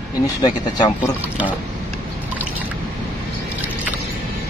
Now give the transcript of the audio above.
Ini sudah kita campur. Nah.